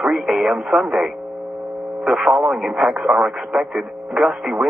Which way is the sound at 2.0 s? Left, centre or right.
Centre.